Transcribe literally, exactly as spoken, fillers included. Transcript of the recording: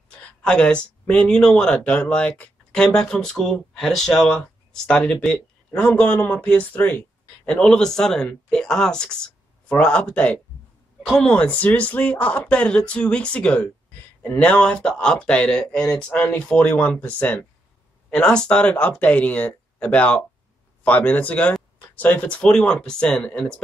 Hi guys, man, you know what I don't like? Came back from school, had a shower, studied a bit, and now I'm going on my P S three. And all of a sudden, it asks for an update. Come on, seriously? I updated it two weeks ago. And now I have to update it, and it's only forty-one percent. And I started updating it about five minutes ago. So if it's forty-one percent and it's